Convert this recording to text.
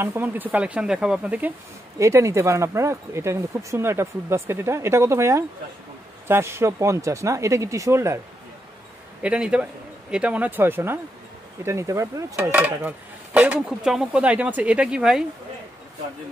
Uncommon কিছু collection দেখাবো আপনাদেরকে। এটা নিতে পারেন আপনারা, এটা কিন্তু খুব সুন্দর একটা ফ্রুট বাস্কেট। এটা কত ভাইয়া? 450 না? এটা কি টিস্যু হোল্ডার? এটা নিতে, এটা মনে হয় 600 না? এটা নিতে পারেন আপনারা 600 টাকা। এরকম খুব চমকপ্রদ আইটেম আছে। এটা কি ভাই?